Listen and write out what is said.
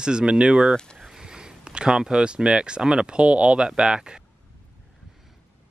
This is manure, compost mix. I'm gonna pull all that back.